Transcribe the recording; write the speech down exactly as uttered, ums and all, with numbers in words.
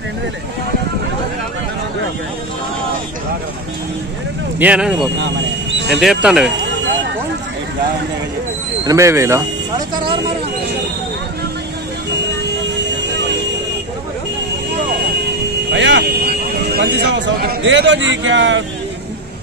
నేనా బాబు ఎంత చెప్తాండవి? ఎనభై వేలా? भैया पच्चीस सौ दे दो जी क्या।